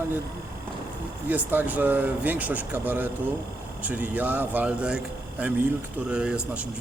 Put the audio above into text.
Jest tak, że większość kabaretu, czyli ja, Waldek, Emil, który jest naszym